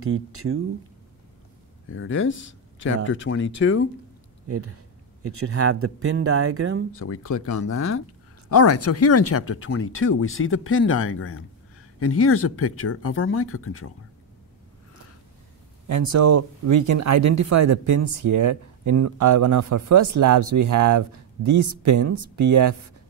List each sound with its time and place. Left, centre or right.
0.0 s speech: right
1.9 s speech: left
5.2 s speech: right
7.0 s speech: left
15.9 s speech: right